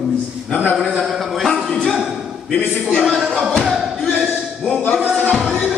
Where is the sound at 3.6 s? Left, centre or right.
Centre.